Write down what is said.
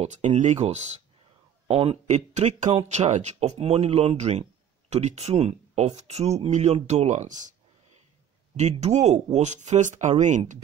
In Lagos on a three-count charge of money laundering to the tune of $2 million. The duo was first arraigned.